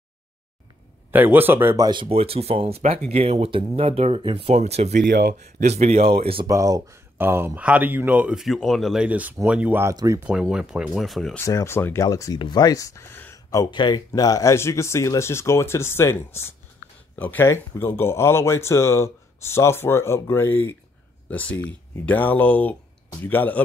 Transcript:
Hey, what's up, everybody? It's your boy Two Phones back again with another informative video. This video is about how do you know if you're on the latest One UI 3.1.1 from your Samsung Galaxy device. Okay, now as you can see, let's just go into the settings. Okay, we're gonna go all the way to software upgrade. Let's see, you download, you got to